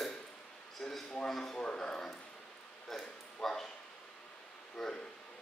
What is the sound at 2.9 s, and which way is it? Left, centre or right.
Bow-wow, centre.